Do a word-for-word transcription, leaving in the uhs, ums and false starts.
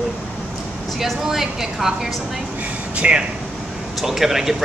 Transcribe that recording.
Do you guys wanna like get coffee or something? Can't. Told Kevin I'd get